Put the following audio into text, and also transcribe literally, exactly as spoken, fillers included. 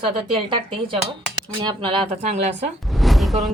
आता तेल टाकते ह्याच्यावर आणि आपल्याला आता चांगलं असं हे करून.